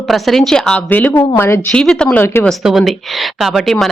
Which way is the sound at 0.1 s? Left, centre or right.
Centre.